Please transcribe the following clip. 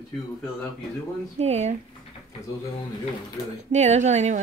The two Philadelphia Zoo ones? Yeah. Because those are the only new ones, really. Yeah, those are the only new ones.